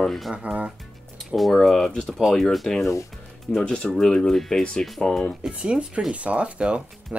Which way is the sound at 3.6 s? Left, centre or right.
Centre.